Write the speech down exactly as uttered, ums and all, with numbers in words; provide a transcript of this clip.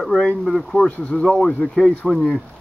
Rain, but of course this is always the case when you